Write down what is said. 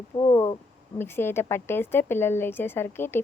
Mixie అయితే పట్టేస్తే పిల్లలు లేచేసరికి.